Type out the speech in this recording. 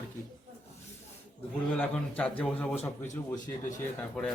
আর কি। দুপুরবেলা এখন চার্জে বসাবো সব কিছু, বসিয়ে টসিয়ে তারপরে।